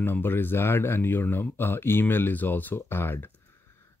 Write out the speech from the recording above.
Number is add and your email is also add.